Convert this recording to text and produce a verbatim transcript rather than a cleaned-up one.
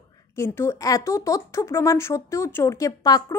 কিন্তু এত তথ্য প্রমাণ সত্ত্বেও চোরকে পাকড়।